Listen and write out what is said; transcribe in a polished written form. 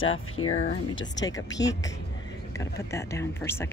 Stuff here. Let me just take a peek. Got to put that down for a second.